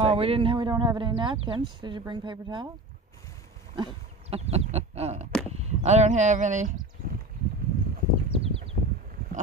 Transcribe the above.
Oh, we don't have any napkins. Did you bring paper towel? I don't have any.